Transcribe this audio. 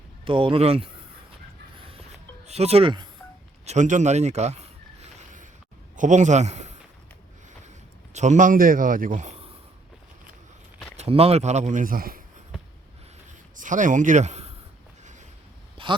또 오늘은 수술 전전 날이니까 고봉산 전망대에 가가지고 전망을 바라보면서 산의 원기를 팍.